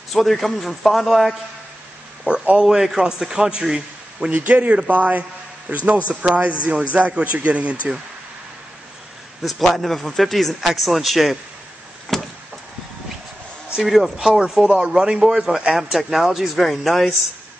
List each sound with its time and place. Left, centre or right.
0.1 s speech: centre
2.2 s a man's voice: centre
4.5 s a man's voice: right
9.6 s speech: centre
12.1 s vehicle: centre
13.7 s speech: centre
14.6 s a man's voice: centre